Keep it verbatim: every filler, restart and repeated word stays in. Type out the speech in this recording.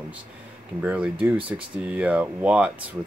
Can barely do sixty uh, watts with.